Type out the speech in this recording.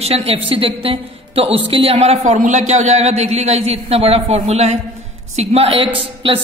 FC देखते हैं, तो उसके लिए हमारा फॉर्मूला क्या हो जाएगा, देख लीजिएगा, इसे इतना बड़ा फॉर्मूला है, sigma x plus.